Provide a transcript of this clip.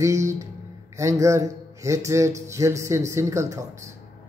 Greed, anger, hatred, jealousy and cynical thoughts.